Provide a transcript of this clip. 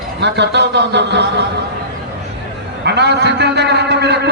నా కట్ అవుతా ఉంది. అన్నా, సిగ్నల్ దగ్గర అంతా మీరు.